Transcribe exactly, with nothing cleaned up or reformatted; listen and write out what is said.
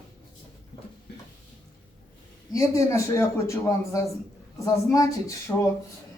Єдине, що я хочу вам заз- зазначити, що